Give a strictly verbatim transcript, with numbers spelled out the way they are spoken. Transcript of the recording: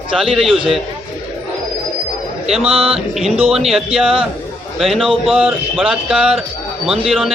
ચાલી રહ્યું છે, તેમાં હિન્દુઓની હત્યા, બહેનો ઉપર બળાત્કાર, મંદિરોને.